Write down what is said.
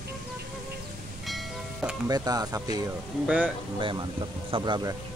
Embe ta sapi yo? Embe. Embe mantep. Sabaraha be?